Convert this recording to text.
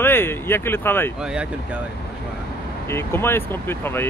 Vrai, il n'y a que le travail. Ouais, il n'y a que le travail, franchement. Et comment est-ce qu'on peut travailler?